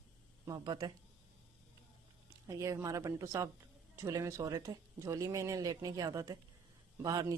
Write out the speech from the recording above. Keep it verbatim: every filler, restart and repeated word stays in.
मोहब्बत है। ये हमारा बंटू साहब झूले में सो रहे थे, झोली में इन्हें लेटने की आदत है, बाहर।